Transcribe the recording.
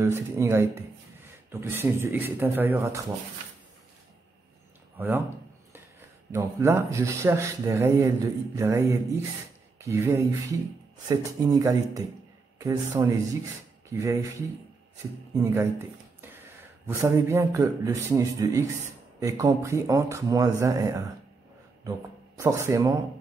Cette inégalité. Donc le sinus de x est inférieur à 3. Voilà. Donc là, je cherche les réels x qui vérifient cette inégalité. Quels sont les x qui vérifient cette inégalité? Vous savez bien que le sinus de x est compris entre moins 1 et 1. Donc forcément,